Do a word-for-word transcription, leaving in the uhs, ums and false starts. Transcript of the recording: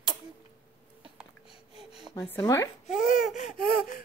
Want some more?